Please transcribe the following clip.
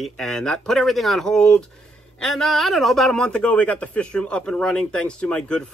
And that put everything on hold. And I don't know, about a month ago, we got the Fishroom up and running thanks to my good